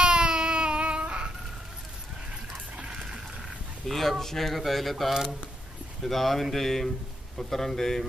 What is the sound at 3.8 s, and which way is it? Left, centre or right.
Speech, centre.